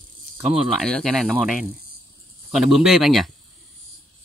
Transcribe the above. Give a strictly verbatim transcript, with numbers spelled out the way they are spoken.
Có một loại nữa, cái này nó màu đen. Còn là bướm đêm anh nhỉ?